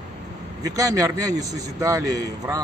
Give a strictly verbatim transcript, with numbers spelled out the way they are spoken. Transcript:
Веками армяне созидали в